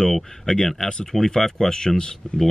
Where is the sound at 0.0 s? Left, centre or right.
Left.